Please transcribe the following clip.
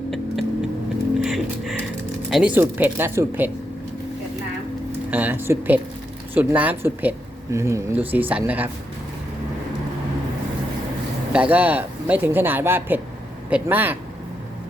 อันนี้สูตรเผ็ดนะสูตรเผ็ด เผ็ดน้ สูตรเผ็ดสูตรน้ำสูตรเผ็ดดูสีสันนะครับ แต่ก็ไม่ถึงขนาดว่าเผ็ดเผ็ดมาก